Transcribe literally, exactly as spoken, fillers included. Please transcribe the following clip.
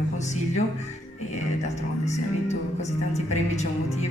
Consiglio, e d'altronde se ha vinto così tanti premi c'è un motivo.